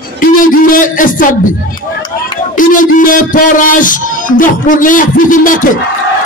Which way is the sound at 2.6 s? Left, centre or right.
Left.